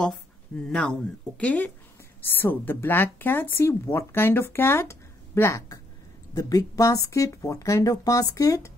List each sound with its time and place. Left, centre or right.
0.7 s speech: centre
1.4 s speech: centre; by 5.6 s left
6.3 s speech: left